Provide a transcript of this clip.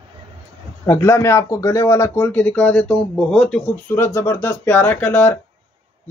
अगला मैं आपको गले वाला खोल के दिखा देता हूँ, बहुत ही खूबसूरत ज़बरदस्त प्यारा कलर।